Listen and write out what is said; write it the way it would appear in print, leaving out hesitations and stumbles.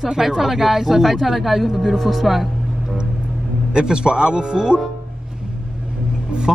So if I tell a guy you have a beautiful smile. If it's for our food, fuck.